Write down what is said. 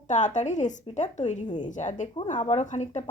তাড়াতাড়ি রেসিপিটা তৈরি হয়ে যায়। দেখুন আবারও খানিকটা।